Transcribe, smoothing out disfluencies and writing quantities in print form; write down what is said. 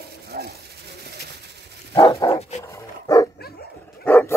Yan.